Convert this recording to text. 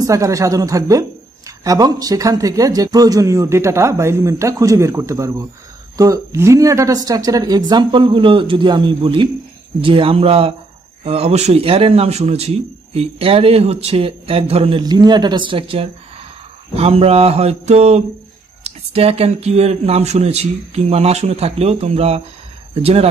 আকারে সাজানো থাকবে এবং সেখান থেকে যে প্রয়োজনীয় ডেটাটা বা এলিমেন্টটা খুঁজে বের করতে পারবো। তো লিনিয়ার ডাটা স্ট্রাকচারের এক্সাম্পলগুলো যদি আমি বলি, যে আমরা অবশ্যই অ্যারের নাম শুনেছি। এই অ্যারে হচ্ছে এক ধরনের linear data structure. আমরা হয়তো stack and Q এর নাম শুনেছি, কিংবা না শুনে থাকলেও তোমরা জেনে।